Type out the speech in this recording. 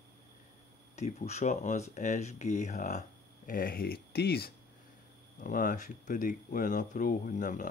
Típusa az SGH E710, a másik pedig olyan apró, hogy nem